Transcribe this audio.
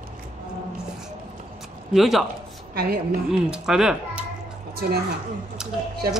牛角。还有呢？嗯，改变。好吃的哈。